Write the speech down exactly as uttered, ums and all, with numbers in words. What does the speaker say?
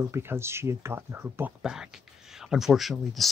Because she had gotten her book back. Unfortunately, the